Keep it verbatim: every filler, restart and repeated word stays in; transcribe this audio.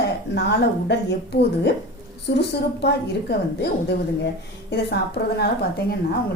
நாள உடல் எப்போது சுறுசுறுப்பாக இருக்க வந்து உதவுதுங்க. இதை சாப்பிட்றதுனால பார்த்தீங்கன்னா உங்களுக்கு.